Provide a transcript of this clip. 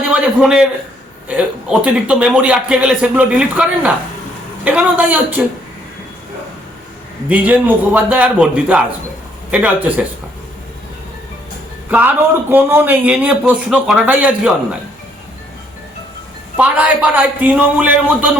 মাঝে ফোনের অতিরিক্ত মেমোরি আটকে গেলে সেগুলো ডিলিট করেন না, এখানেও তাই হচ্ছে। দ্বিজেন মুখোপাধ্যায় আর ভোট দিতে আসবে, এটা হচ্ছে শেষ কথা। কারোর কোনো নেই, এ নিয়ে প্রশ্ন করাটাই আজকে অন্যায়। পাড়ায় পাড়ায় তৃণমূলের মতন।